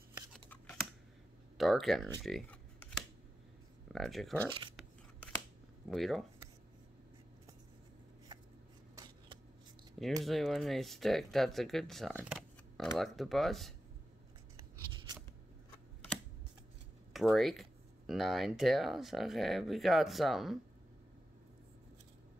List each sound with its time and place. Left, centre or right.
1.6 s speech: centre
2.2 s a sound: centre
3.9 s speech: centre
5.9 s speech: centre
8.9 s shuffling cards: centre
10.2 s speech: centre
14.6 s a sound: centre
17.1 s speech: centre